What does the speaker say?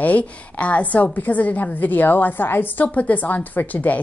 So because I didn't have a video, I thought I'd still put this on for today.